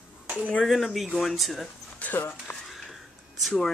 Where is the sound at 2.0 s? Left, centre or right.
Left.